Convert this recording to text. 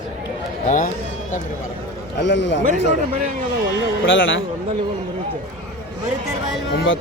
ಹಾಂ, ಅಲ್ಲಲ್ಲ. ಕೊಡಲ್ಲಣ್ಣ. 9.